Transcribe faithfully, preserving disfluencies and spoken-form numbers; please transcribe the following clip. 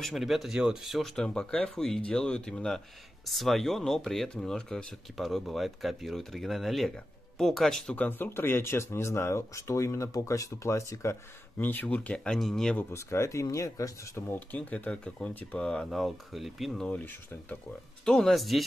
Общем, ребята делают все, что им по кайфу, и делают именно свое, но при этом немножко все-таки порой бывает копируют оригинальное Лего. По качеству конструктора я честно не знаю, что именно по качеству пластика. Минифигурки они не выпускают, и мне кажется, что Mould King это какой-нибудь типа аналог Лепин, ну или еще что-нибудь такое. Что у нас здесь?